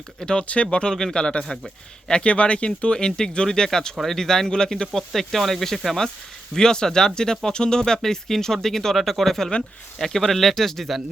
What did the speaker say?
এটা হচ্ছে bottle green কালারটা থাকবে, একেবারে কিন্তু এন্টিক জরি দিয়ে কাজ করা। এই ডিজাইনগুলো কিন্তু প্রত্যেকটা অনেক বেশি ফেমাস। ভিউয়ার্সরা যার যেটা পছন্দ হবে আপনি স্ক্রিনশট দিয়ে কিন্তু অর্ডারটা করে ফেলবেন, একেবারে লেটেস্ট ডিজাইন।